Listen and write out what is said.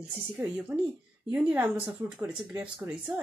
भिएलसिसीकै हो यो पनि। यो नि राम्रो छ, फ्रुटको रहेछ, ग्रेप्सको रहेछ।